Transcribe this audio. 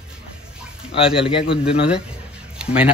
आजकल क्या कुछ दिनों से महीना।